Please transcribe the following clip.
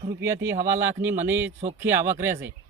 રૂપિયાથી 1.25 લાખની મને ચોખ્ખી આવક રહેશે.